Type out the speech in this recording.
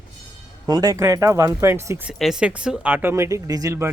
Hyundai Creta 1.6 SX automatic diesel Bandi.